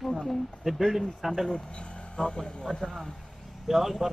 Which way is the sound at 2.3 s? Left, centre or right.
Centre.